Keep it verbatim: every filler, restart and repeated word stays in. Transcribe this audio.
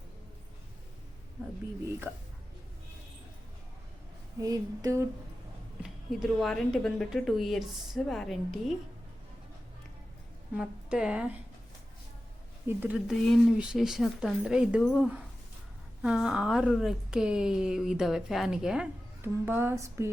ಅಭಿವೇಗ. ಇದು ಇದ್ರ ವಾರಂಟಿ ಬಂದುಬಿಟ್ಟು two years warranty. ಮತ್ತು ಇದ್ರದ್ದು ಏನು ವಿಶೇಷ ಅಂತಂದರೆ, ಇದು ಆರು ರೆಕ್ಕೆ ಇದ್ದಾವೆ ಫ್ಯಾನಿಗೆ. ತುಂಬ ಸ್ಪೀಡ್.